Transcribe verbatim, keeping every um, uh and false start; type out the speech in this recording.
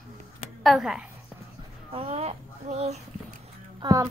Okay. Let me um.